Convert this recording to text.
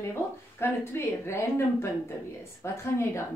Level, kan dit twee random punte wees. Wat gaan jy dan